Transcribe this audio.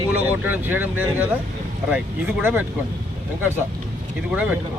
కూలగొట్టడం చేయడం లేదు కదా. రైట్, ఇది కూడా పెట్టుకోండి వెంకట్ సార్, ఇది కూడా పెట్టుకోండి.